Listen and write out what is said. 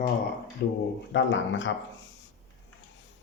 ก็ดูด้านหลังนะครับ